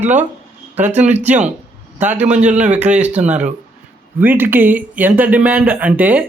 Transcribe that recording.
లో ప్రతినిత్యం తాటి ముంజలను విక్రయిస్తున్నారు. వీటికి ఎంత డిమాండ్ అంటే.